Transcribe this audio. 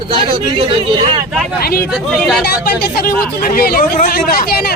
आणि पण ते सगळे उचलून नेले, ते सांगताच येणार.